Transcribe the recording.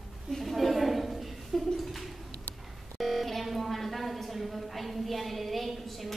Vayamos anotando que si a lo mejor hay un día en el EDE, crucemos.